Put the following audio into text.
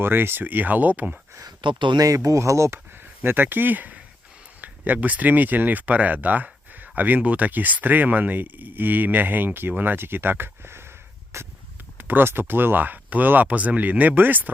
Рисю і галопом. Тобто в неї був галоп не такий, якби стремительний вперед, да? А він був такий стриманий і м'ягенький. Вона тільки так просто плила, плила по землі. Не швидко.